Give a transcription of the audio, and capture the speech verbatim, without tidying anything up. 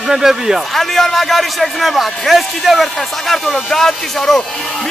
შეგრძნებებია? ძალიან მაგარი შეგრძნებაა. დღეს კიდევ ერთხელ საქართველოს დაამტკიცა, რომ.